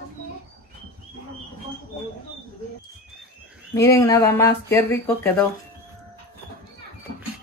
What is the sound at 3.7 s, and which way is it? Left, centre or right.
Speech, centre.